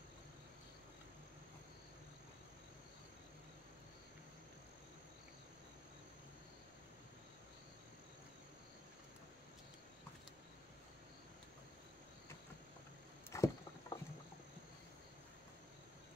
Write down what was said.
(no speech)